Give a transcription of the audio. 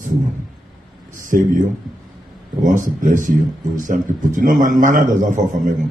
To save you, He wants to bless you, He will send people to. No man, manna does not fall from heaven.